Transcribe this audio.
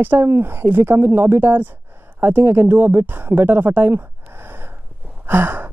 Next time if we come with knobby tires, I think I can do a bit better of a time.